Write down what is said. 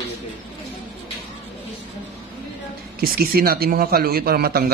Kiskisin natin mga kalugit para matanggal.